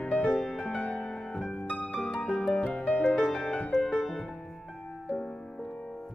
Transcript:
(no speech)